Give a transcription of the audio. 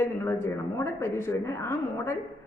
നിങ്ങൾ ചെയ്യണം. മോഡൽ പരീക്ഷ കഴിഞ്ഞാൽ ആ മോഡൽ.